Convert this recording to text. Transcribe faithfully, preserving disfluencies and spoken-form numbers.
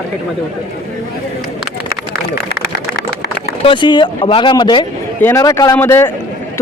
मार्केटमध्ये उतरतील. आदिवासी भागामध्ये येणाऱ्या काळामध्ये.